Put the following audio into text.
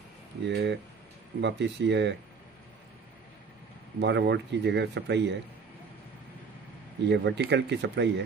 ये वापिस ये 12 वोल्ट की जगह सप्लाई है, ये वर्टिकल की सप्लाई है।